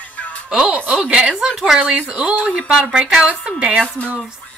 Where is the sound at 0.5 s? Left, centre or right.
Centre.